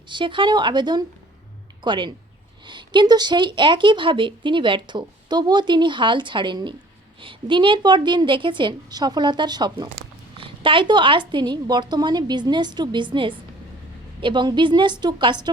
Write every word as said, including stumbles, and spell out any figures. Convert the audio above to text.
সেখানেও আবেদন করেন, কিন্তু সেই একইভাবে তিনি ব্যর্থ। তবুও তিনি হাল ছাড়েননি। দিনের পর দিন দেখেছেন সফলতার স্বপ্ন। তাই তো আজ তিনি বর্তমানে business to business এবং business to customer.